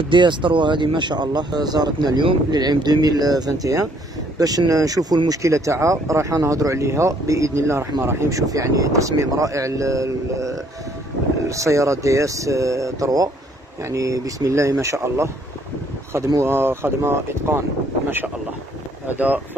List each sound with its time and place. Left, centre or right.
0.2 s speech: right
8.3 s speech: right
16.4 s speech: right
19.0 s speech: right